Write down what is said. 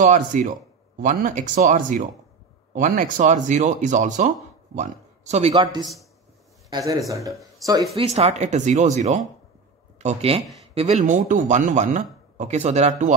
XOR 0, 1 XOR 0, 1 XOR 0 is also 1. So we got this as a result. So if we start at 0 0, okay, we will move to 1 1. Okay, so there are two